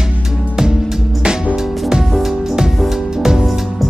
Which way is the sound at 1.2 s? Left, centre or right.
Right.